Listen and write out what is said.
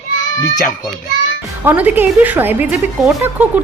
বিচার করবে। অন্যদিকে এই বিষয়ে বিজেপি কটাক্ষ।